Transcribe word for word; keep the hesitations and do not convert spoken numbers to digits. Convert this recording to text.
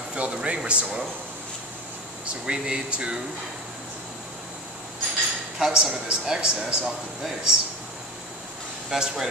Fill the ring with soil, so we need to cut some of this excess off the base. Best way